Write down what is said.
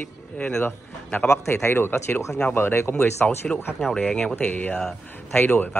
Này rồi là các bác có thể thay đổi các chế độ khác nhau, và ở đây có 16 chế độ khác nhau để anh em có thể thay đổi. Và